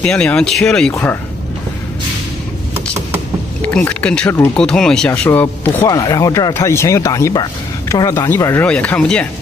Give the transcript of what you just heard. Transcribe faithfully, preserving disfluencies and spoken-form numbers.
边梁缺了一块儿，跟跟车主沟通了一下，说不换了。然后这儿他以前有挡泥板，装上挡泥板之后也看不见。